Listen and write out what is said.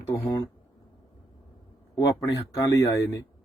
توں ہون، اوہ اپنے حقاں لئی آئے نیں۔